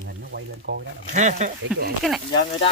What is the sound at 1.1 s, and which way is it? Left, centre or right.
Speech, right.